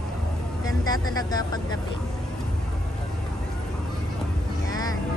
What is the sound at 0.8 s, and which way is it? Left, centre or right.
Speech, centre.